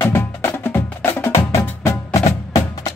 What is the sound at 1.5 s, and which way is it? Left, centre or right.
Music, left.